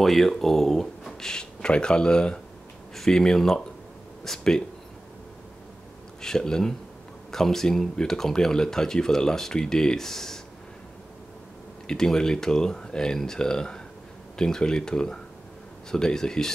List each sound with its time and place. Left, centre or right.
0.0 s speech: centre
1.3 s speech: centre
6.2 s speech: centre
11.9 s speech: centre